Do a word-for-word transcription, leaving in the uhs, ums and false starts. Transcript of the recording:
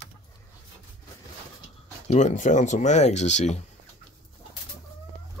He went and found some eggs, you see.